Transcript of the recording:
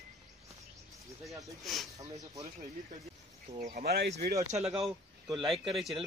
जैसा कि आप देखते हैं हमने इसे फॉरेस्ट में रिलीज कर दिया। तो हमारा इस वीडियो अच्छा लगा हो तो लाइक करें, चैनल।